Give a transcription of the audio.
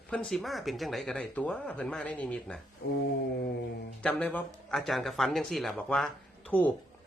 เพิ่นสิมาเป็นจังไดก็ได้ตัวเพิ่นมาในนิมิตนะ โอ้ จำได้ว่าอาจารย์ก็ฝันจังซี่แหละบอกว่าธูป